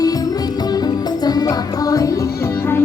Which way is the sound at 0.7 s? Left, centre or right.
Left.